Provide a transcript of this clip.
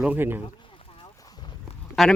ลงเฮ็ดหยัง อันนั้น